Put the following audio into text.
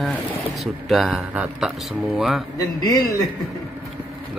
Sudah rata semua. Nyendil.